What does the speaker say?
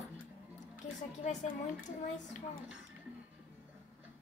Porque isso aqui vai ser muito mais fácil.